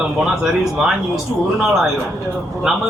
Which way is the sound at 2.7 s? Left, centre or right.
Centre.